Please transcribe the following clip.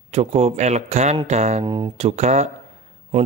Cukup elegan dan juga.